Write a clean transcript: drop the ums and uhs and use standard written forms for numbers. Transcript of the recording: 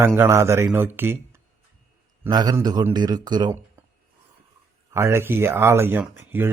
ரங்கநாதரை நோக்கி நகர்ந்து கொண்டிருக்கிறோம். அழகிய ஆலயம்.